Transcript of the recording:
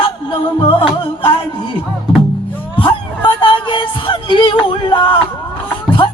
넘어가니 발바닥에 산이 올라.